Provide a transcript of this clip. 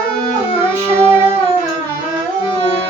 সারা।